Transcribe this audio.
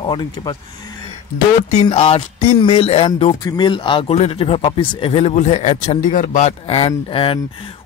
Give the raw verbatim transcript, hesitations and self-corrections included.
और इनके पास दो तीन आ, तीन मेल एंड दो female golden retriever puppies available है at Chandigarh, but and and.